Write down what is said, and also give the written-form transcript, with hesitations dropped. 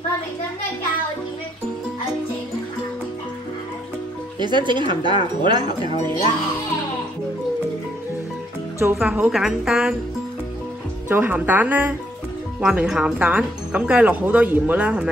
媽咪，得唔得教我點樣整鹹蛋？你想整鹹蛋啊？好啦，我教你啦。做法好簡單，做鹹蛋呢，話明鹹蛋，咁梗係落好多鹽噶啦，係咪？